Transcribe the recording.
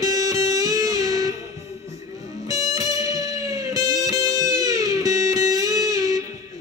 (no speech)